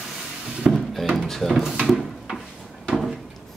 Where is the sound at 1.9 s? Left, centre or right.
Centre.